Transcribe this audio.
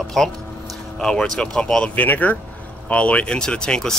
Pump, where it's going to pump all the vinegar all the way into the tankless.